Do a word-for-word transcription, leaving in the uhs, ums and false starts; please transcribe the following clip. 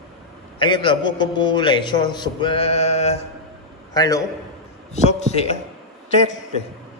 Anh em là mua combo này cho súng uh, hai lỗ, xốp dĩa, tết này.